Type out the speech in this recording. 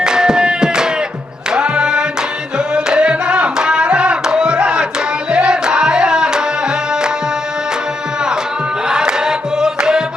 झंडी झोलेना मारा गोरा चले जाया रे।